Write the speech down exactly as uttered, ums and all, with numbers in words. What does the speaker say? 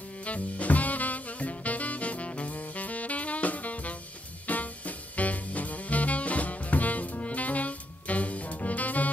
(no speech)